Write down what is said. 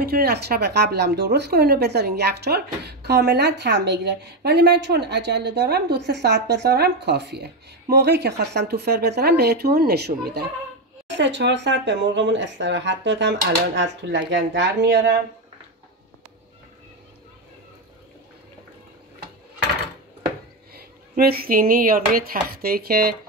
می‌تونین از شب قبلم درست کنین و بذارین یخچال کاملا طعم بگیره، ولی من چون عجله دارم 2-3 ساعت بذارم کافیه. موقعی که خواستم تو فر بذارم بهتون نشون می‌دم. 3-4 ساعت به مرغمون استراحت دادم. الان از تو لگن در میارم. روی سینی یا روی تخته که.